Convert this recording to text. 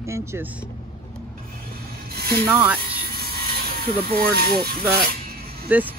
Inches to notch so the board will, this